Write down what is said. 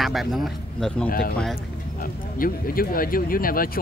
បែបហ្នឹងនៅក្នុងប្រទេសខ្មែរ You never.